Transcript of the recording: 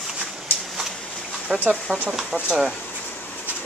Pretty, pretty, pretty.